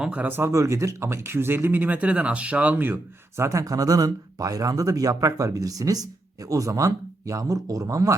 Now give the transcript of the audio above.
Karasal bölgedir ama 250 milimetreden aşağı almıyor. Zaten Kanada'nın bayrağında da bir yaprak var bilirsiniz. O zaman yağmur orman var.